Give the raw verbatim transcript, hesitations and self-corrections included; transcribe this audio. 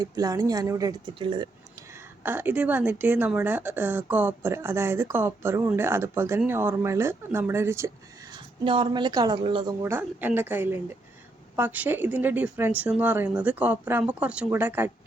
ടൈപ്പിലാണ് ഞാനിവിടെ എടുത്തിട്ടുള്ളത്. ഇത് വന്നിട്ട് നമ്മുടെ കോപ്പർ, അതായത് കോപ്പറും ഉണ്ട്, അതുപോലെ തന്നെ നോർമൽ നമ്മുടെ ഒരു നോർമൽ കളറുള്ളതും കൂടെ എന്റെ കയ്യിലുണ്ട്. പക്ഷേ ഇതിന്റെ ഡിഫറൻസ് എന്ന് പറയുന്നത് കോപ്പറാകുമ്പോൾ കുറച്ചും കൂടെ കട്ടി.